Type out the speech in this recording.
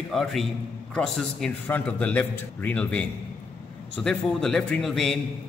Artery crosses in front of the left renal vein. So therefore, the left renal vein